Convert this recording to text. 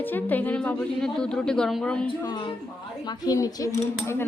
তো এখানে বাবুর জন্য দুধ রুটি গরম গরম মাখিয়ে নিচ্ছি। এখানে।